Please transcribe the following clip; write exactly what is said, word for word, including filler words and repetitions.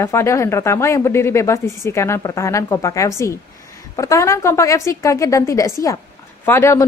Fadel Hendratama yang berdiri bebas di sisi kanan pertahanan Kompak F C. Pertahanan Kompak F C kaget dan tidak siap. Fadel.